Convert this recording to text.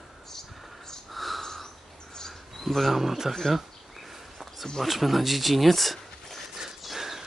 Brama taka. Zobaczmy na dziedziniec.